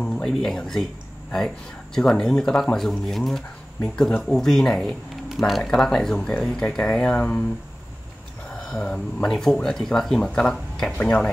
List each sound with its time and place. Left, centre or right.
0.1 s speech: centre
2.0 s speech: centre
8.5 s speech: centre
11.0 s speech: centre